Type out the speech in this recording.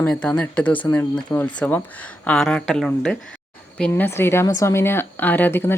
സമയത്താണ് 8 ദിവസം നീണ്ടു നിൽക്കുന്ന ഉത്സവം. ആറാട്ടെല്ലാം ഉണ്ട്. പിന്നെ ശ്രീരാമസ്വാമിനെ ആരാധിക്കുന്ന.